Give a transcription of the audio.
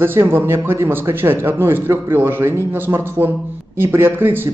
Затем вам необходимо скачать одно из трех приложений на смартфон и при открытии